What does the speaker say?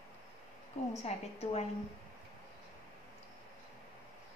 กุ้งใส่ไปตัวนึง